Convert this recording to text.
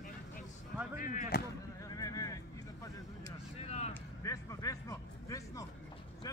Ajde, desno, desno, desno.